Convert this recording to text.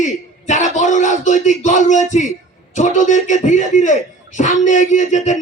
যারা বড় রাজনৈতিক দল রয়েছে, ছোটদেরকে ধীরে ধীরে সামনে এগিয়ে যেতে।